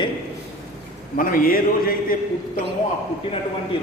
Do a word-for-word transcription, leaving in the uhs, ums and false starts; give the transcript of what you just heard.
మనం ఏ రోజైతే పుట్టుతామో ఆ పుట్టినటువంటి.